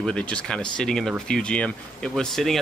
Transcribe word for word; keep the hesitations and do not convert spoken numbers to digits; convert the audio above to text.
With it just kind of sitting in the refugium. It was sitting at